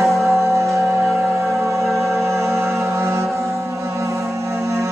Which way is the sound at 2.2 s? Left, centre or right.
Right.